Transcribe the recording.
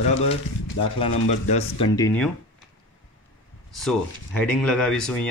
બરાબર, દાખલા number 10 continue. સો heading લગાવીશું અહીંયા.